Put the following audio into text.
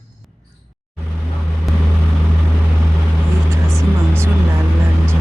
এই খাসি মাংস লাল লাল।